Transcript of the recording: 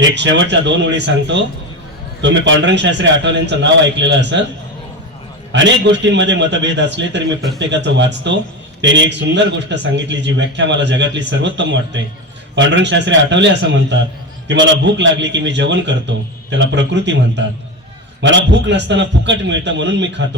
एक शेवटच्या दोन ओळी सांगतो. तुम्ही पांडुरंग शास्त्री आठवलेंचं नाव ऐकलेलं असेल. अनेक गोष्टींमध्ये मतभेद असले तरी मी प्रत्येकाचं वाचतो. त्यांनी एक सुंदर गोष्ट सांगितली, जी व्याख्या मला जगातली सर्वोत्तम वाटते. पांडुरंग शास्त्री आठवले असं म्हणतात की मला भूक लागली की मी जेवण करतो, त्याला प्रकृती म्हणतात. मला भूक नसताना फुकट मिळतं म्हणून मी खातो.